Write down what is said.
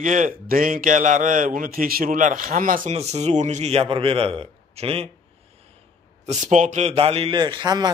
DNKlari, uni tekshiruvlari hammasini sizni o'rningizga gapirib beradi. Tushuning? Isboti, dalili hammasi.